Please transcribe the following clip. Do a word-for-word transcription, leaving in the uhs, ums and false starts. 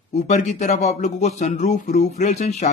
ऊपर की तरफ आप लोगों को sunroof, roof rails and.